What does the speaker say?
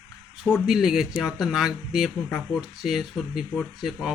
সর্দি লেগেছে, অর্থাৎ নাক দিয়ে পোঁটা পড়ছে, সর্দি পড়ছে, কফ।